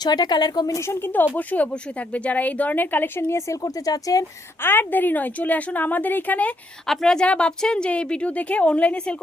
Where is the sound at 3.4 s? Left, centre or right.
Left.